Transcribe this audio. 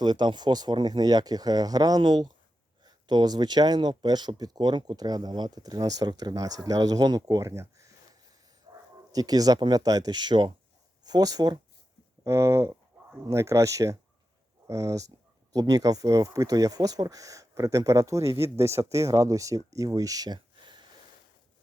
Там фосфорних ніяких гранул, то, звичайно, першу підкормку треба давати 13-40-13 для розгону корня. Тільки запам'ятайте, що фосфор найкраще клубніка впитує фосфор при температурі від 10 градусів і вище.